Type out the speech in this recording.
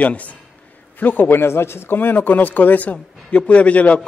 Flujo, buenas noches. Como yo no conozco de eso, yo pude haber